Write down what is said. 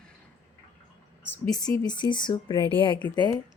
ಬಿಸಿ ಬಿಸಿ soup ರೆಡಿಯಾಗಿದೆ.